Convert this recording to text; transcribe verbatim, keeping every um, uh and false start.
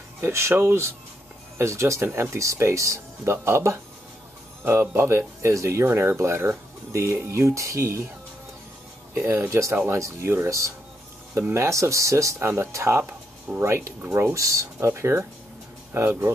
It shows as just an empty space. The U B above it is the urinary bladder. The U T uh, just outlines the uterus. The massive cyst on the top right gross up here, uh, gross.